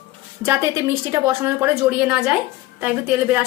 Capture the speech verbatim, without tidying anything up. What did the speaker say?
যাতে এতে মিষ্টিটা বসানোর পরে জড়িয়ে না যায়, তাই একটু তেল ব্রাশ।